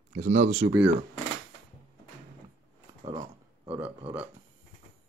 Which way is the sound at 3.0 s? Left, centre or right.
Centre.